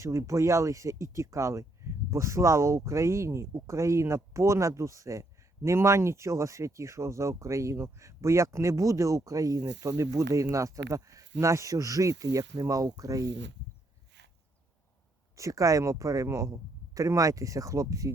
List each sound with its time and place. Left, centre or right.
0.0 s speech: right
15.4 s speech: right